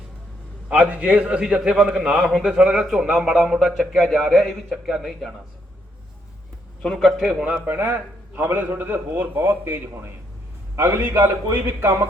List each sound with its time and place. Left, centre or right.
0.7 s a man's voice: right; by 2.4 s centre
2.4 s a man's voice: centre
3.5 s a man's voice: centre
6.8 s a man's voice: centre
7.7 s a man's voice: right